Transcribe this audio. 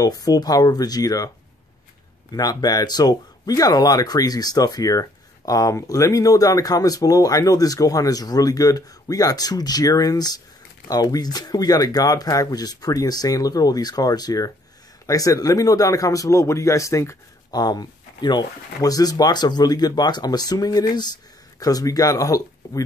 Full power Vegeta. Not bad. So we got a lot of crazy stuff here. Let me know down in the comments below. I know this Gohan is really good. We got two Jirens. We got a God Pack, which is pretty insane. Look at all these cards here. Like I said, let me know down in the comments below. What do you guys think? You know, was this box a really good box? I'm assuming it is, because we got we